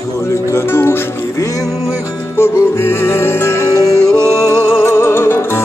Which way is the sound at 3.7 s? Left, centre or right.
Left.